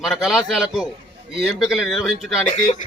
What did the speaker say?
మన కళాశాలకు ఈ ఎంపికలు నిర్వహించడానికి.